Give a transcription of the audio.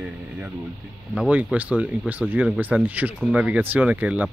gli adulti. Ma voi in questo giro, in questa circumnavigazione che è la